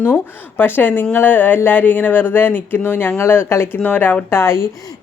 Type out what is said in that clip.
പക്ഷേ നിങ്ങൾ എല്ലാവരും ഇങ്ങനെ വെറുതെ നിൽക്കുന്നു, ഞങ്ങൾ കളിക്കുന്നവരൗട്ടായി.